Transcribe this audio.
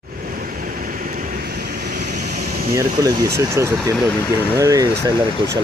Miércoles 18 de septiembre de 2019, esta es la recocha.